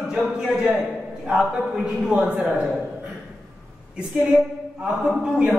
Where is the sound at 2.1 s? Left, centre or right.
Centre.